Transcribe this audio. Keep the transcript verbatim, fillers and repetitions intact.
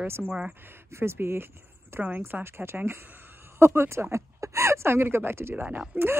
Some more Frisbee throwing slash catching all the time. So I'm gonna go back to do that now.